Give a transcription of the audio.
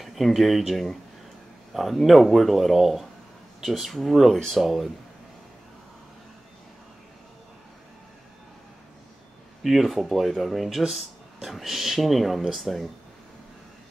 Engaging. No wiggle at all. Just really solid. Beautiful blade though. I mean, just the machining on this thing.